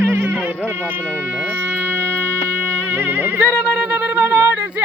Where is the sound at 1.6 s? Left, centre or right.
Right.